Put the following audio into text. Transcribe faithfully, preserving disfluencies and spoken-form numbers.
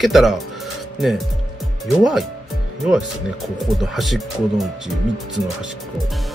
けたら、ね、弱い。弱いですよね。ここの端っこのうち、みっつの端っこ。